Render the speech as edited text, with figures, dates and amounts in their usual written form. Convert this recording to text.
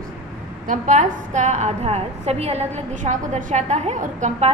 Compass का आधार सभी अलग अलग दिशाओं को दर्शाता है और कंपास।